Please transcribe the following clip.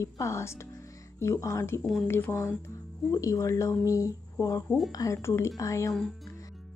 Past. You are the only one who ever loved me for who I truly I am.